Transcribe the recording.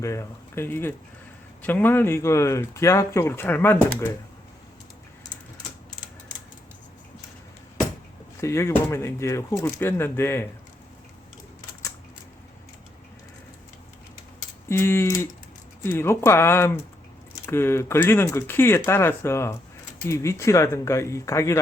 거예요. 그러니까 이게 정말 이걸 기하학적으로 잘 만든 거예요. 그래서 여기 보면 이제 훅을 뺐는데 이 rocker arm 그 걸리는 그 키에 따라서 이 위치라든가 이 각이라.